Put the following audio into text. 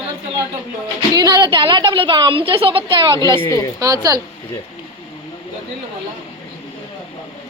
3000 त्याला टपलं, पण आमच्या सोबत काय वागलास तू? हा, चल.